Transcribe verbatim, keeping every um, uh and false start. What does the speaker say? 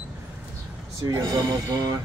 Cereal's almost gone.